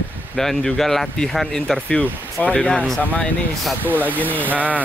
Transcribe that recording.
Dan juga latihan interview. Oh iya, sama ini satu lagi nih. Nah.